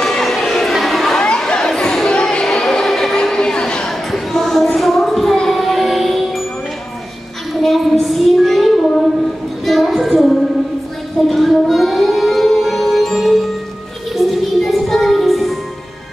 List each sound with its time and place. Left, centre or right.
0.0 s a sound: centre
4.7 s music: centre
7.6 s child singing: centre
11.2 s music: centre